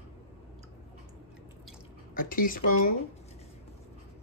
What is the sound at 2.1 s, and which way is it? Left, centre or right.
Speech, left.